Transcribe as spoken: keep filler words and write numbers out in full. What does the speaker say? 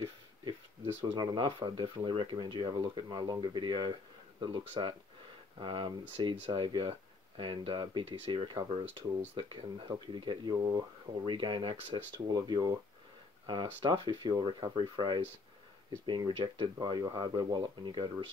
If, if this was not enough, I'd definitely recommend you have a look at my longer video that looks at um, Seed Savior and uh, B T C Recover as tools that can help you to get your or regain access to all of your uh, stuff if your recovery phrase is being rejected by your hardware wallet when you go to restore.